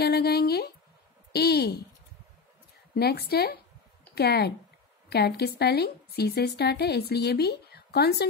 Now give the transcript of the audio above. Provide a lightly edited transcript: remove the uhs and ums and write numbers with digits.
क्या लगाएंगे? ए। नेक्स्ट है कैट। कैट की स्पेलिंग सी से स्टार्ट है, इसलिए भी कॉन्सोनेंट।